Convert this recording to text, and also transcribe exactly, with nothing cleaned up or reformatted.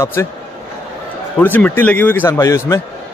आपसे थोड़ी सी मिट्टी लगी हुई किसान भाइयों इसमें।